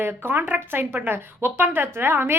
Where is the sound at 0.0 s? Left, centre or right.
Right.